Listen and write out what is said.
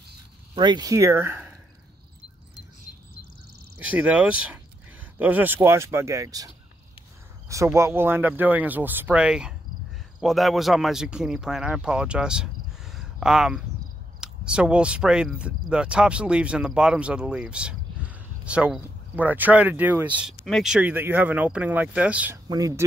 Right here, you see those? Those are squash bug eggs. So what we'll end up doing is we'll spray, well, that was on my zucchini plant, I apologize. So we'll spray the tops of the leaves and the bottoms of the leaves. So what I try to do is make sure that you have an opening like this. When you